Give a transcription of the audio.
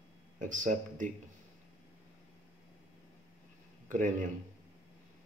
Except the cranium.